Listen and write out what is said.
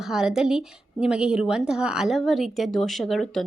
ವ್ಯವಹಾರದಲ್ಲಿ ನಿಮಗೆ ಇರುವಂತಹ ಹಲವು ರೀತಿಯ ದೋಷಗಳು.